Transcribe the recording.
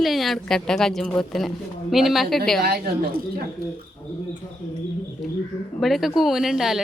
ഞാൻ എടുക്കട്ടെ കജ്ജും പോത്തിന്. മിനിമ കിട്ടിയോ? ഇവിടെയൊക്കെ കൂനുണ്ടല്ലോ.